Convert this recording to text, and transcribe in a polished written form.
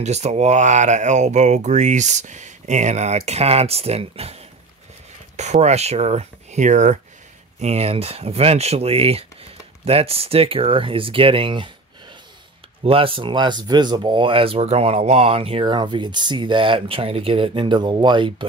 Just a lot of elbow grease and constant pressure here, and eventually that sticker is getting less and less visible as we're going along here. I don't know if you can see that. I'm trying to get it into the light, but